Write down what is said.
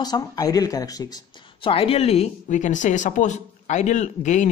Some ideal characteristics. So ideally we can say, suppose ideal gain